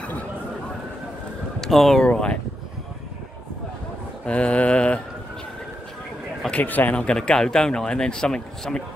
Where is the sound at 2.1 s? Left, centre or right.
Centre.